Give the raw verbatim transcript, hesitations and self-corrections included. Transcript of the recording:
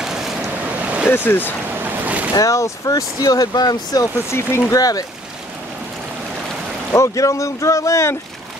This is Al's first steelhead by himself. Let's see if he can grab it. Oh, get on the little dry land.